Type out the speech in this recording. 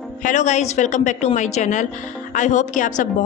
Hello guys, welcome back to my channel. I hope कि आप सब।